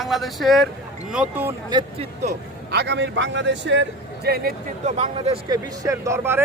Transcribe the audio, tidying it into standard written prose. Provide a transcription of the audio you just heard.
বাংলাদেশের নতুন নেতৃত্ব, আগামীর বাংলাদেশের যে নেতৃত্ব বাংলাদেশকে বিশ্বের দরবারে।